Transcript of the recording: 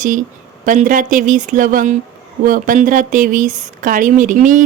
15 ते 20 लवंग व 15 ते 20 काळी मिरी. मी.